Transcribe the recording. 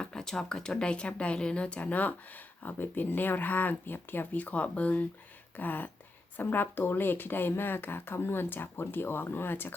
ถ้าชอบก็จดได้แคปได้เลยเนาะจ้ะเนาะเอาไปเป็นแนวทางเปรียบเทียบวิเคราะห์เบิงก็สำหรับตัวเลขที่ได้มากก็คำนวณจากผลที่ออกเนาะจะ